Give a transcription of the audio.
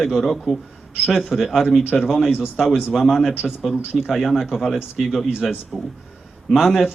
Roku szyfry Armii Czerwonej zostały złamane przez porucznika Jana Kowalewskiego i zespół. Manewr.